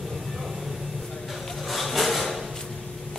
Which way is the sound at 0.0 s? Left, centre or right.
Centre.